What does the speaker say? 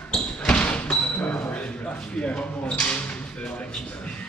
Yeah.